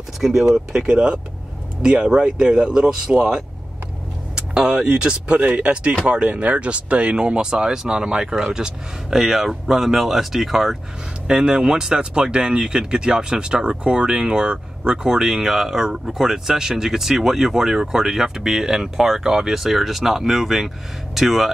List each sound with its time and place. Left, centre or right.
0.2 s speech: centre
11.2 s speech: centre